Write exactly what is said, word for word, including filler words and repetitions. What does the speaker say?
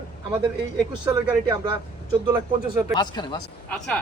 আমাদের এই একুশ সালের গাড়িটি আমরা চোদ্দ লাখ পঞ্চাশ হাজার টাকা। মাঝখানে মাঝ আচ্ছা।